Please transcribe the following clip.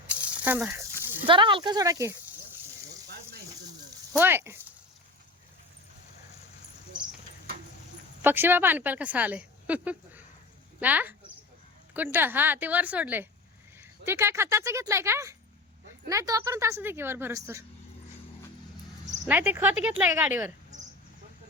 थांबा जरा, हलकं सोडा की. होय, पक्षी बा पाणी प्यायला कसं आले? हा, कुठं? हा, ते वर सोडले. ते काय खताचं घेतलंय का? नाही, तोपर्यंत असू दे की वर भरोस तर. नाही, ते खत घेतलंय का गाडीवर?